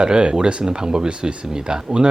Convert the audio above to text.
오래 쓰는 방법일 수 있습니다. 오늘